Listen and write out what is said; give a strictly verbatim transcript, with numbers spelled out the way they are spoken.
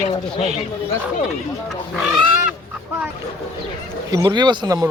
কি মুরগি বাচ্চা না?